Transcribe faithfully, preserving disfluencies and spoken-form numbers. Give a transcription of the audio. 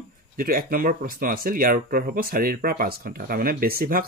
যিটো এক নম্বৰ প্ৰশ্ন আছিল, ইয়াৰ উত্তৰ হ'ব চাৰিৰ পৰা পাঁচ ঘণ্টা। তাৰমানে বেছিভাগ।